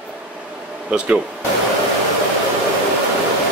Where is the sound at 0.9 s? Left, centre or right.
Right.